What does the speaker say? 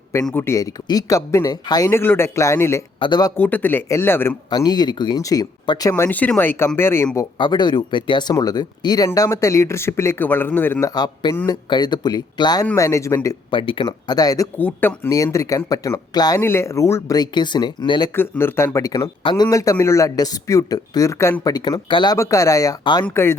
പെൺകുട്ടിയായിരിക്കും. ഈ കബിനെ ഹൈനകളുടെ ക്ലാനിലെ അഥവാ കൂട്ടത്തിലെ എല്ലാവരും അംഗീകരിക്കുകയും ചെയ്യും. പക്ഷെ മനുഷ്യരുമായി കമ്പയർ ചെയ്യുമ്പോൾ അവിടെ ഒരു വ്യത്യാസമുള്ളത്, ഈ രണ്ടാമത്തെ ലീഡർഷിപ്പിലേക്ക് വളർന്നു വരുന്ന ആ പെണ്ണ് കഴുതപ്പുലി ക്ലാൻ മാനേജ്മെന്റ് പഠിക്കണം. അതായത് കൂട്ടം നിയന്ത്രിക്കാൻ പറ്റണം. ക്ലാനിലെ റൂൾ ബ്രേക്കേഴ്സിനെ നിലക്ക് നിർത്താൻ പഠിക്കണം. അംഗങ്ങൾ തമ്മിലുള്ള ഡിസ്പ്യൂട്ട് തീർക്കാൻ പഠിക്കണം. കലാപക്കാരായ ആൺകഴുത.